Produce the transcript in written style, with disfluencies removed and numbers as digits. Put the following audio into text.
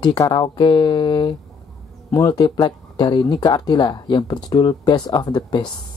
Di karaoke multiplex dari Nike Ardilla yang berjudul Best of the Best.